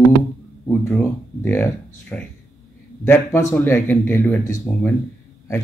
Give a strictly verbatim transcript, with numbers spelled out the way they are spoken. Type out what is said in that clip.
Withdraw their strike. That much only I can tell you at this moment.